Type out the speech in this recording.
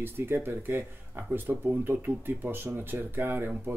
Perché a questo punto tutti possono cercare un po'